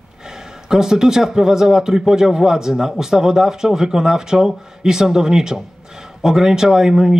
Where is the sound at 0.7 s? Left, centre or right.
Centre.